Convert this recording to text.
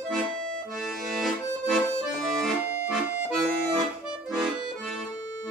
(no speech)